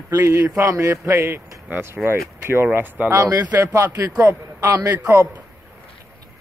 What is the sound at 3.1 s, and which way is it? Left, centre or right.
Speech, right.